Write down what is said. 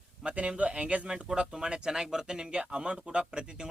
ಮತ್ತೆ ನಿಮ್ದು ಎಂಗೇಜ್ಮೆಂಟ್ ಕೂಡ ತುಂಬಾನೇ ಚೆನ್ನಾಗಿ ಬರುತ್ತೆ. ನಿಮಗೆ ಅಮೌಂಟ್ ಕೂಡ ಪ್ರತಿ ತಿಂಗಳು.